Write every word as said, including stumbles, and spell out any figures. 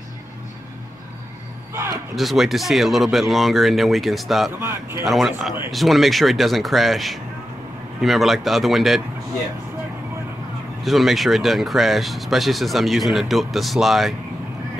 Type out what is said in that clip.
Just wait to see it a little bit longer and then we can stop. I don't want to. I just want to make sure it doesn't crash. You remember like the other one did? Yeah. Just want to make sure it doesn't crash, especially since I'm using the the Sly.